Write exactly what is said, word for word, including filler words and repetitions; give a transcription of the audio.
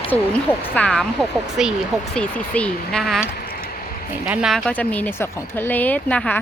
ศูนย์ หก สาม หก หก สี่ หก สี่ สี่ สี่ นะคะ นี่ด้านหน้าก็จะมีในส่วนของเทเลสนะคะ